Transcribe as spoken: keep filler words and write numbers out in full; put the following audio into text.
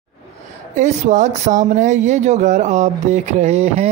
इस वक्त सामने ये जो घर आप देख रहे हैं।